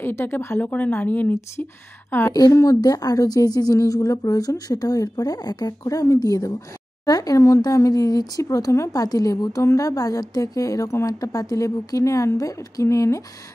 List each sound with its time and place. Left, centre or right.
0.0 s speech: left
0.6 s speech: left
1.3 s a woman's voice: left
2.5 s a woman's voice: left
12.4 s a woman's voice: left
12.8 s speech: left